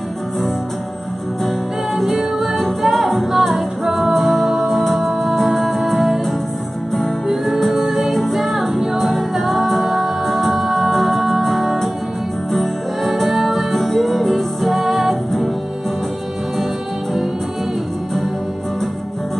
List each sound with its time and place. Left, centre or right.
2.0 s music: centre